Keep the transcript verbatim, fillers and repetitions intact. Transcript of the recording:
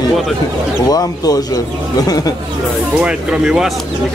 Вам тоже. Да, и бывает, кроме вас,